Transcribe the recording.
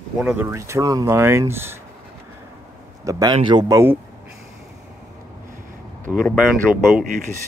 One of the return lines, the banjo boat, the little banjo boat you can